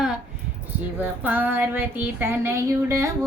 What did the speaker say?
Shiva Parvati తనయుడవో.